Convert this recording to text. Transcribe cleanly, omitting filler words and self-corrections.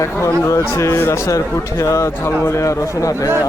এখন রয়েছে রাজশাহীর পুঠিয়া ঝলমলিয়া রসুন হাটে।